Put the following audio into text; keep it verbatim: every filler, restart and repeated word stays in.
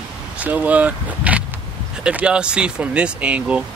So uh, if y'all see from this angle,